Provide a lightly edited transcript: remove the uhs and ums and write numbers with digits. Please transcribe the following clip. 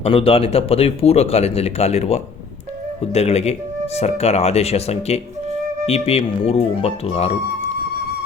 ಅನುದಾನಿತ ಪದವಿ ಪೂರ್ವ ಕಾಲೇಜಿನಲ್ಲಿ ಖಾಲಿರುವ ಹುದ್ದೆಗಳಿಗೆ ಸರ್ಕಾರ ಆದೇಶ ಸಂಖ್ಯೆ EP 396.